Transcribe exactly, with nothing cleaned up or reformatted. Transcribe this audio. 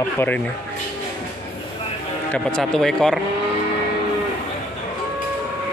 Lapar ini. Dapat satu ekor.